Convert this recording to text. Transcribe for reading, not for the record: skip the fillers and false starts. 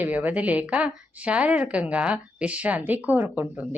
వ్యవధి లేక శారీరకంగా విశ్రాంతి కోరుకుంటుంది.